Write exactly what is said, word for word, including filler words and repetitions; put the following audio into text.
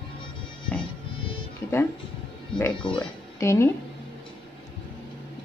اهي كده بقت جواها تاني.